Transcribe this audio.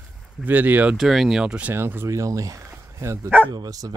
Video during the ultrasound because we only had the two of us.